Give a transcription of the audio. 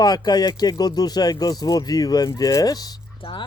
Paka jakiego dużego złowiłem, wiesz? Tak.